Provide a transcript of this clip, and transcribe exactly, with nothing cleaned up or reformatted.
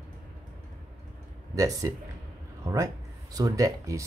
That's it. All right, so that is.